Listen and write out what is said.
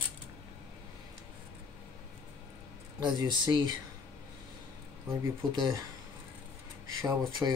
As you see, when we put the shower tray.